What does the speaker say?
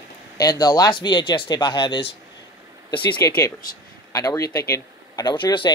And the last VHS tape I have is The Seascape Capers. I know what you're thinking. I know what you're going to say.